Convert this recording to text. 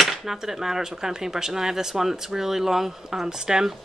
Not that it matters what kind of paintbrush. And then I have this one that's really long stem.